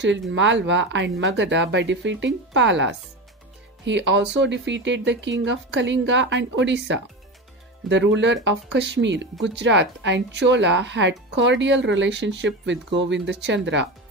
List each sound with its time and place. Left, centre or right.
0.3 s speech: right